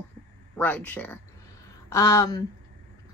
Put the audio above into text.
rideshare.